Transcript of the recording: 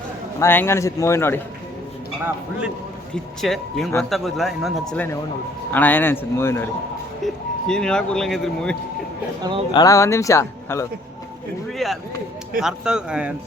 ಅಣ್ಣ, ಹೆಂಗ ಅನಿಸಿತ್ತು ಮೂವಿ ನೋಡಿ? ಅಣ್ಣ, ಫುಲ್ ಕಿಚ್ಚೆ, ಏನು ಗೊತ್ತಾಗೋದಿಲ್ಲ. ಇನ್ನೊಂದು 10 ಸಲ ನೀವು ನೋಡಿ. ಅಣ್ಣ, ಏನು ಅನ್ಸಿತ್ತು ಮೂವಿ ನೋಡಿ? ಏನು ಹೇಳಕ್ ಬರ್ಲಂಗೈತ್ರಿ ಮೂವಿ. ಅಣ್ಣ, ಒಂದು ನಿಮಿಷ. ಹಲೋ. ಮೂವಿ ಅರ್ಥ.